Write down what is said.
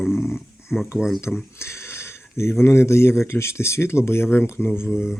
Маквантом. І воно не дає виключити світло, бо я вимкнув.